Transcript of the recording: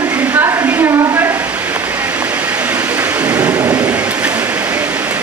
दिखा सकें यहाँ पर।